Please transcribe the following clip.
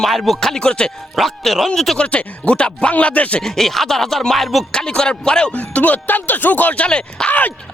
মায়ের বুক খালি করেছে, রক্তে রঞ্জিত করেছে গোটা বাংলাদেশ। এই হাজার হাজার মায়ের বুক খালি করার পরেও তুমি অত্যন্ত সুকৌশলে।